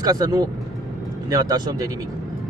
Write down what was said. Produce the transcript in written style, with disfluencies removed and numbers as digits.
Ca să nu ne atașăm de nimic.